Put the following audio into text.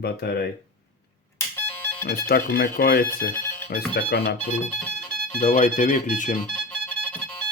Батарей. Ось так вмикається, ось така напруга. Давайте виключимо.